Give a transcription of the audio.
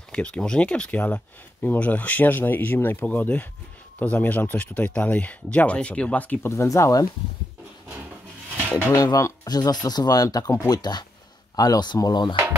Kiepskiej, może nie kiepskiej, ale mimo że śnieżnej i zimnej pogody, to zamierzam coś tutaj dalej działać. Część kiełbaski podwędzałem. I powiem wam, że zastosowałem taką płytę, ale osmolona.